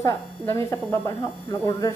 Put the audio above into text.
Sa lamisa pagbaba na, nag-order.